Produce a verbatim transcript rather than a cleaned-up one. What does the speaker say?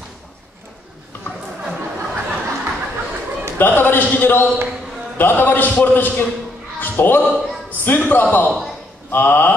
Да, товарищ генерал. Да, товарищ Форточкин. Что? Сын пропал? А?